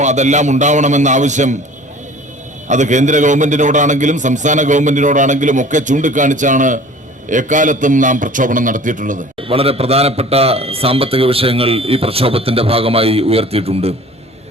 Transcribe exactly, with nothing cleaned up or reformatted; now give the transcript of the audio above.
അതെല്ലാം ഉണ്ടാവണമെന്ന ആവശ്യം അത് കേന്ദ്ര ഗവൺമെന്റിനോടാണെങ്കിലും സംസ്ഥാന ഗവൺമെന്റിനോടാണെങ്കിലും ഒക്കെ ചൂണ്ടിക്കാണിച്ചാണ് എക്കാലത്തും നാം പ്രക്ഷോഭണം നടത്തിയിട്ടുള്ളത്. വളരെ പ്രധാനപ്പെട്ട സാമ്പത്തിക വിഷയങ്ങൾ ഈ പ്രക്ഷോഭത്തിന്റെ ഭാഗമായി ഉയർത്തിയിട്ടുണ്ട്.